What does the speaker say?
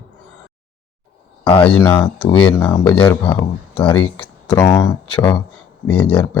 આજના તુવેરના બજાર ભાવ તારીખ 3/6/2025.